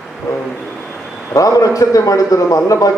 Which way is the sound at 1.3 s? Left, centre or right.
Left.